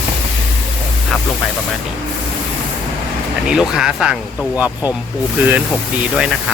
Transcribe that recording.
พับลงไปประมาณนี้ อันนี้ลูกค้าสั่งตัวพรมปูพื้น 6D ด้วยนะครั